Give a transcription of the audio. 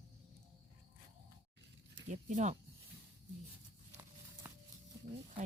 เก็บพี่น้อง ไข่